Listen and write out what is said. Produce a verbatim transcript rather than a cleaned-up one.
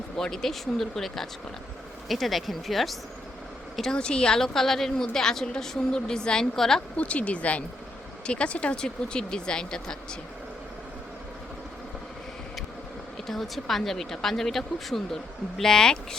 বডিতে সুন্দর করে কাজ করা। এটা দেখেন ভিউয়ার্স, এটা হচ্ছে ইয়েলো কালারের মধ্যে আঁচলটা সুন্দর ডিজাইন করা, কুচি ডিজাইন, ঠিক আছে? এটা হচ্ছে কুচির ডিজাইনটা থাকছে। এটা হচ্ছে পাঞ্জাবিটা, পাঞ্জাবিটা খুব সুন্দর, ব্ল্যাক।